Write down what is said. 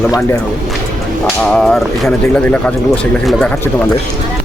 বান্ডিয়ার হবে। আর এখানে যেগুলো যেগুলো কাজ করবো সেগুলো সেগুলো দেখাচ্ছি তোমাদের।